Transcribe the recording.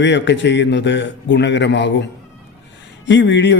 ഇവയൊക്കെ ചെയ്യുന്നത് ഗുണകരമാകും. ഈ വീഡിയോ.